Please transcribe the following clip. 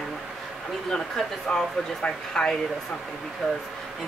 I'm either gonna cut this off or just like hide it or something, because in